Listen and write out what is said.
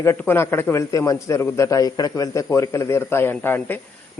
కట్టుకొని అక్కడికి వెళ్తే మంచి జరుగుద్దట, ఇక్కడికి వెళ్తే కోరికలు తీరుతాయంట అంటే.